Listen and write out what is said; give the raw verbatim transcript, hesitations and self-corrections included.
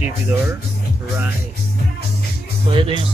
Distributor. Right. So ito yung